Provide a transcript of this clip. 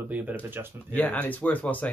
Be a bit of adjustment period. Yeah, and it's worthwhile saying.